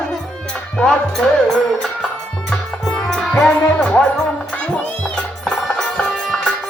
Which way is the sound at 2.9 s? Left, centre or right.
Centre.